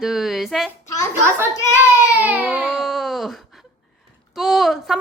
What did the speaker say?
둘, 셋. 5개. 오. 또 3.